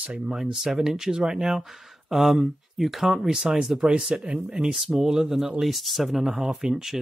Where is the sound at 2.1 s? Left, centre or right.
Centre.